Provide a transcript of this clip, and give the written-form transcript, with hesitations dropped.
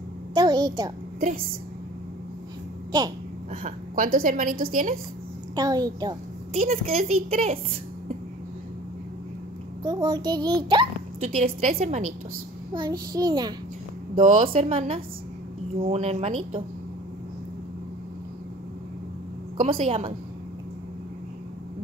Dos. Tres. ¿Qué? Ajá. ¿Cuántos hermanitos tienes? Dos. Tienes que decir tres. Tú tienes tres hermanitos. Dos hermanas y un hermanito. ¿Cómo se llaman?